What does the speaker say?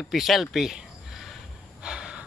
Selfie, selfie.